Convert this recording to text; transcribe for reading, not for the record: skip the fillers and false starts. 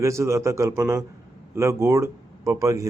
लगेचच आता कल्पनाला गोड पप्पा घेत.